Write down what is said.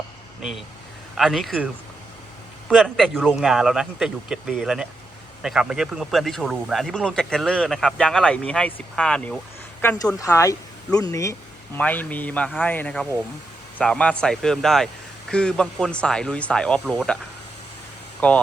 นี่ อันนี้คือ เปื้อนตั้งแต่อยู่โรงงานแล้วนะตั้งแต่อยู่เกตเวย์แล้วเนี่ย นะครับไม่ใช่เพิ่งมาเปื้อนที่โชว์รูมนะอันนี้เพิ่งลงจากเทรลเลอร์นะครับยางอะไหล่มีให้ 15 นิ้ว กันชนท้ายรุ่นนี้ไม่มีมาให้นะครับผมสามารถใส่เพิ่มได้ คือบางคนสายลุยสายออฟโรดอ่ะ ก็